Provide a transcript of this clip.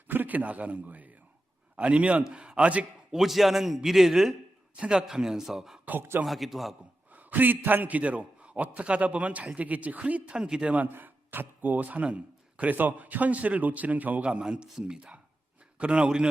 그렇게 나가는 거예요. 아니면 아직 오지 않은 미래를 생각하면서 걱정하기도 하고 흐릿한 기대로 어떻게 하다 보면 잘 되겠지, 흐릿한 기대만 갖고 사는, 그래서 현실을 놓치는 경우가 많습니다. 그러나 우리는